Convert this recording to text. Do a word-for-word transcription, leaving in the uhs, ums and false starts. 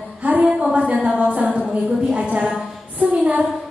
Harian Kompas dan Telkomsel untuk mengikuti acara seminar.